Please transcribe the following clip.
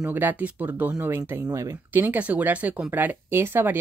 Gratis por $2.99. Tienen que asegurarse de comprar esa variedad.